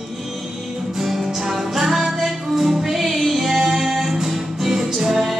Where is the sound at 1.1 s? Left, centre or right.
Centre.